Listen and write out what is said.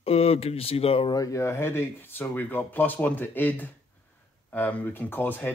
Oh, can you see that all right? Yeah, headache. So we've got +1 to id. We can cause headache.